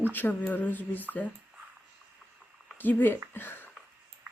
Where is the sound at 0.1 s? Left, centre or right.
Left.